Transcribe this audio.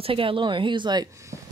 Take out Lauren. He was like,